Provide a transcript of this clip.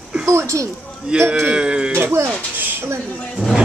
14, 13, Yay. 12, 11.